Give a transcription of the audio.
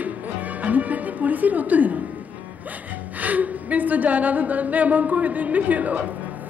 අනිත් පැත්තේ පොලිසියට ඔත්තු දෙනවා. මිස්ටර් ජයනාථ දන්නේ නෑ මං කොහෙද ඉන්නේ කියලාවත්.